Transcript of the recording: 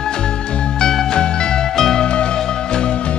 (no speech)